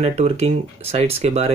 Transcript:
Networking sites के बारे।